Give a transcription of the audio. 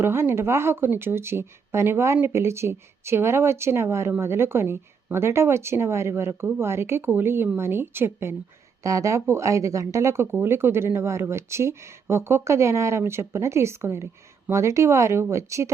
గృహ నిర్వాహకుని చూచి పనివారిని పిలిచి చివర వచ్చిన వారు మొదలుకొని మొదట వచ్చిన వారి వరకు వారికి కూలి ఇమ్మని చెప్పెను. దాదాపు 5 గంటలకు కూలి కుదిరిన వారు వచ్చి ఒక్కొక్క దేనారము చొప్పున తీసుకునిరి. మొదటి వారు వచ్చి.